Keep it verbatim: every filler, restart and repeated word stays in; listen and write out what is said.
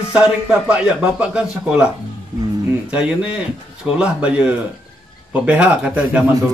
Saring bapak ya, bapak kan sekolah. Hmm. Hmm, saya ni sekolah baya P B H kata zaman dulu.